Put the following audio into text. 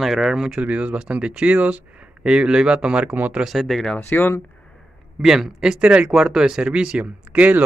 A grabar muchos videos bastante chidos. Lo iba a tomar como otro set de grabación. Bien, este era el cuarto de servicio, que lo